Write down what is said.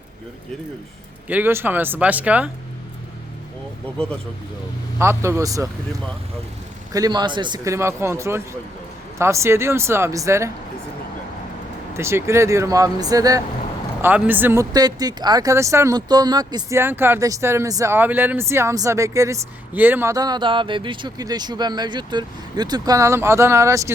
Geri görüş. Geri görüş kamerası. Başka? O logo da çok güzel oldu. At logosu. Klima tabii ki. Klima, sesli klima kontrol. Logosu da güzel oldu. Tavsiye ediyor musun abi bizlere? Kesinlikle. Teşekkür ediyorum abimize de. Abimizi mutlu ettik. Arkadaşlar, mutlu olmak isteyen kardeşlerimizi, abilerimizi yanımıza bekleriz. Yerim Adana'da ve birçok ilde şubem mevcuttur. YouTube kanalım Adana Araç.